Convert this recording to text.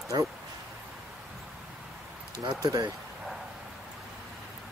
Nope. Not today.